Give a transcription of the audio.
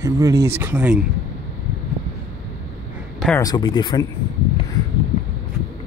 It really is clean. Paris will be different.